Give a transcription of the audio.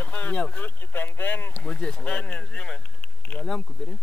Нет. Легкий тандем. Вот здесь. Ваня с Димой. За лямку бери.